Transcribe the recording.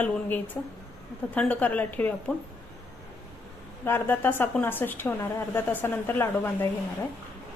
हलवून घ्यायचं. आता थंड करायला ठेवूया आपण. अर्धा तास आपण असंच ठेवणार आहे. अर्धा तासानंतर लाडू बांधाय घेणार आहे.